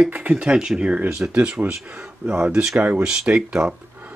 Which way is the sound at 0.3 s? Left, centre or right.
Centre.